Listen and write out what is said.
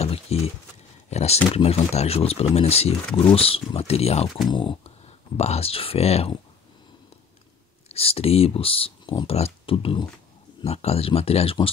Que era sempre mais vantajoso, pelo menos esse grosso do material, como barras de ferro, estribos, comprar tudo na casa de materiais de construção.